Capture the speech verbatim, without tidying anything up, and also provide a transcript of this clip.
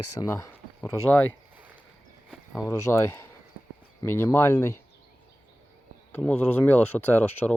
На врожай, а врожай мінімальний. Тому зрозуміло, що це розчарування.